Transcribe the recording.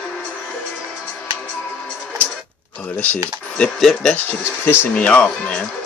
Oh, that shit is pissing me off, man.